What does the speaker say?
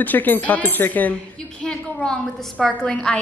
The chicken, cut the chicken. You can't go wrong with the sparkling